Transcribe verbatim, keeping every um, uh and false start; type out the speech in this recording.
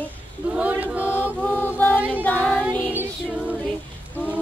ভরব ভুবন গানের সুরে।